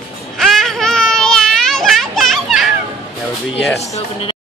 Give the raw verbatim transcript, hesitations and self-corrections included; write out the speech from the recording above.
That would be yes.